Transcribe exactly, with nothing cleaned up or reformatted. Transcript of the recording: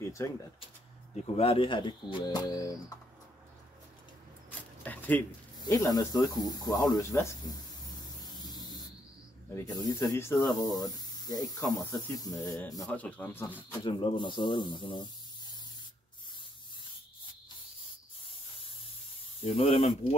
Tænkt, at det kunne være, at det her, det kunne, øh, at det et eller andet sted kunne, kunne afløse vasken. Men vi kan da lige tage de steder, hvor jeg ikke kommer så tit med, med højtryksrenser, for eksempel op under sadlen og sådan noget. Det er jo noget af det, man bruger.